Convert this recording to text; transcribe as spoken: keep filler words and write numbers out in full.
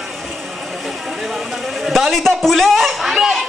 Dalit Phule.